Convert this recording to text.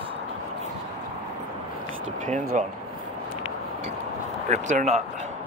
Just depends on if they're not.